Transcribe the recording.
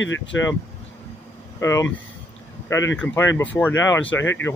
That I didn't complain before now and say, hey, you know,